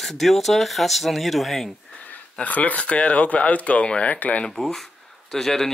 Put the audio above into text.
Gedeelte gaat ze dan hier doorheen. Nou, gelukkig kan jij er ook weer uitkomen, hè, kleine boef. Dus jij er niet.